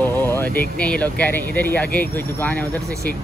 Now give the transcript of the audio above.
तो देखते हैं, ये लोग कह रहे हैं इधर ही आगे कोई दुकान है, उधर से शेक।